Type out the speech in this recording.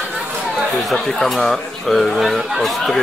Tu jest zapiekana ostryga.